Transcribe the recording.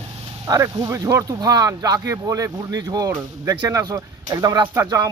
আরে খুবই ঝড় তুফান, যাকে বলে ঘূর্ণিঝড়, দেখছেন না একদম রাস্তা জাম।